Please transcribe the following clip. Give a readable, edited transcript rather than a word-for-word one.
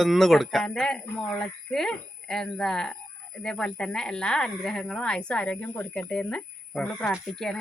കൊടുക്കാം. മോളക്ക് എന്താ ഇതേപോലെ തന്നെ എല്ലാ അനുഗ്രഹങ്ങളും ആയുസ്സും ആരോഗ്യം കൊടുക്കട്ടെ എന്ന് നമ്മൾ പ്രാർത്ഥിക്കുകയാണ്.